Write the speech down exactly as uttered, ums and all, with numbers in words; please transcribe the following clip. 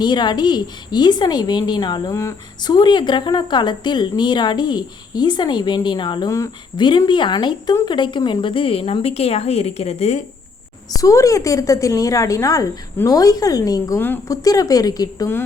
நீராடி ஈசனை வேண்டினாலும், சூரிய கிரகண காலத்தில் நீராடி ஈசனை வேண்டினாலும் விரும்பிய அனைத்தும் கிடைக்கும் என்பது நம்பிக்கையாக இருக்கிறது. சூரிய தீர்த்தத்தில் நீராடினால் நோய்கள் நீங்கும், புத்திர பேறு கிட்டும்.